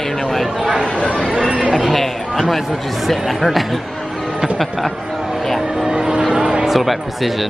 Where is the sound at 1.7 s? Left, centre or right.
Centre.